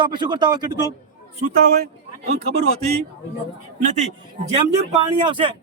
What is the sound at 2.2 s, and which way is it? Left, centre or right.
Speech, right.